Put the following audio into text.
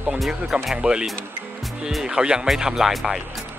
ตรงนี้ก็คือกำแพงเบอร์ลิน ที่เขายังไม่ทำลายไป